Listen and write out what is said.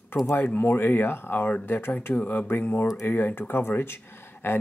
provide more area, or they're trying to bring more area into coverage. And